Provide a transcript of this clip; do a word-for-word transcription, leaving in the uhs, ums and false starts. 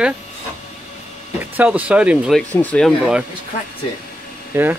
You can tell the sodium's leaked into the envelope. Yeah, it's cracked it. Yeah.